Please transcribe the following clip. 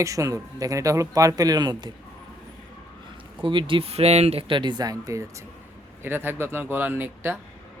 সুন্দর। দেখেন, এটা হলো পার্পেলের মধ্যে খুবই ডিফারেন্ট একটা ডিজাইন পেয়ে যাচ্ছেন। এটা থাকবে আপনার গলার নেকটা।